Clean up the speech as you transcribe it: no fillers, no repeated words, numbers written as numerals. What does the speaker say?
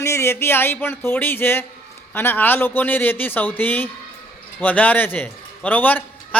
રેતી આવી પણ થોડી છે અને આ લોકોની રેતી સૌથી વધારે છે, બરોબર? આ.